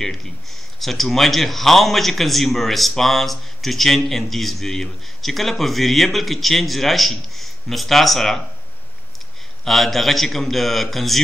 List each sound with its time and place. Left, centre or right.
0.0 s speech: centre
9.7 s speech: centre